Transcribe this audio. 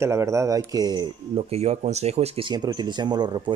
La verdad lo que yo aconsejo es que siempre utilicemos los repuestos.